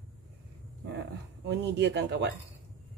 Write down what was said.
Ha, oh, ni dia kawan-kawan.